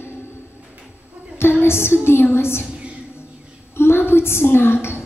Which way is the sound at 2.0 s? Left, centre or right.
Left.